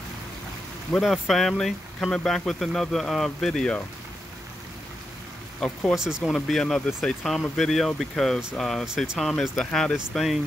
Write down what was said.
What up, family? Coming back with another video. Of course, it's going to be another Saitama video because Saitama is the hottest thing.